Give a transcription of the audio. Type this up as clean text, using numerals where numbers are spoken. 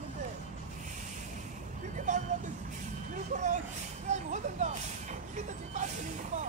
그렇게 말을 하고 이럴 거라 그냥 하던가. 이게 더 지금 빨리.